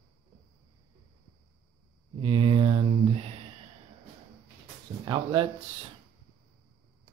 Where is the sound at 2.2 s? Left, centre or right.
Right.